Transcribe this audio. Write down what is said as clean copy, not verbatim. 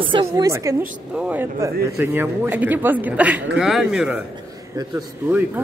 С авоськой, ну что это? Это не авоська. А где бас-гитара? Это камера, это стойка.